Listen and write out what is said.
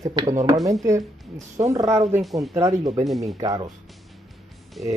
Porque normalmente son raros de encontrar y los venden bien caros.